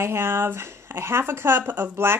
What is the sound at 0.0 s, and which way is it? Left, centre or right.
Speech, right.